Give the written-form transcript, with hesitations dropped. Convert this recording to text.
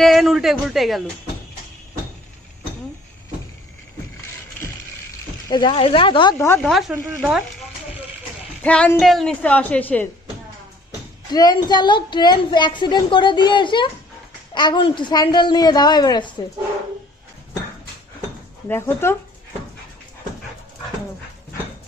Train উল্টে উল্টে গেল। এ যা, এ যা, ধর ধর ধর সন্টু ধর। স্যান্ডেল নিচে অশেষের। ট্রেন চালক ট্রেন অ্যাক্সিডেন্ট করে দিয়ে এসে এখন স্যান্ডেল নিয়ে দাওয়ায় বেড়াচ্ছে। দেখো তো।